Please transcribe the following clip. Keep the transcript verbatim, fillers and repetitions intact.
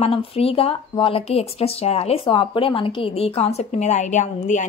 మనం ఫ్రీగా వాళ్ళకి ఎక్స్ప్రెస్ చేయాలి. సో అప్పుడే మనకి ఈ కాన్సెప్ట్ మీద ఐడియా ఉంది అని.